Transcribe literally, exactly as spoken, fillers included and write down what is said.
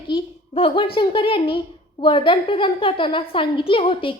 की भगवान शंकर यांनी वरदान प्रदान करताना सांगितले होते.